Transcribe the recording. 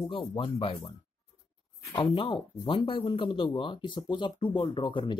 होगा 1 बाय 1। और now 1 by 1 का मतलब हुआ कि सपोज आप to ball draw करने।